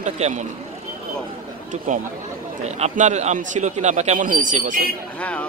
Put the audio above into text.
কেমন? একটু কম। তাই আপনার আম ছিল কিনা বা কেমন হয়েছে এবছর? হ্যাঁ।